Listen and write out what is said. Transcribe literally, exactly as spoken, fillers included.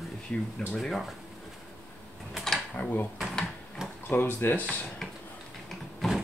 If you know where they are. I will close this.